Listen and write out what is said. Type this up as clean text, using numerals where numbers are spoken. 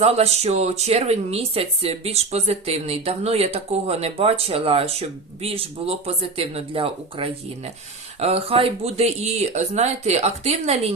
Що червень місяць більш позитивний. Давно я такого не бачила, щоб більш було позитивно для України. Хай буде і, знаєте, активна лінія.